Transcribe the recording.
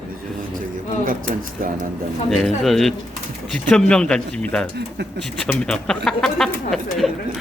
요즘은 저기 환갑잔치도 안 한다는. 네, 그래서 이 지천명 잔치입니다. 지천명. 어디서 봤어요, 이거를?